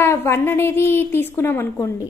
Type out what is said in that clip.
1 అనేది తీసుకున్నాం అనుకోండి.